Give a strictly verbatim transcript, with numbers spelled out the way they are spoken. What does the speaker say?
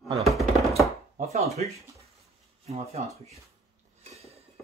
Alors, on va faire un truc. On va faire un truc.